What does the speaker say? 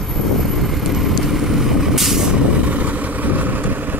(no speech)